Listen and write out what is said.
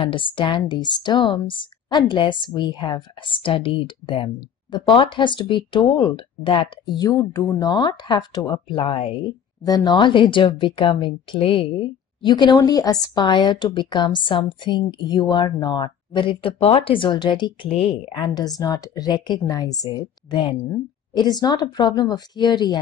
understand these terms unless we have studied them. The pot has to be told that you do not have to apply the knowledge of becoming clay. You can only aspire to become something you are not. But if the pot is already clay and does not recognize it, then it is not a problem of theory.